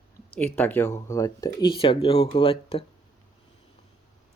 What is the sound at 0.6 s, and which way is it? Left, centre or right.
Speech, centre.